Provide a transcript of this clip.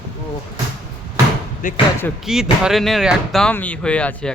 তো দেখতে পাচ্ছ কি ধরনের একদম ই হয়ে আছে।